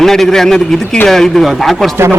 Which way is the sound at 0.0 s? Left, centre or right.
Centre.